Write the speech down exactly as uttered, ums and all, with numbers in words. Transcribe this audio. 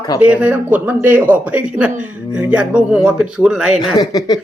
ครับ เดใส่ทั้งกดมันเดออกไปนะ อืม ญาติบ่ฮู้ว่าเป็นศูนย์ไรนะ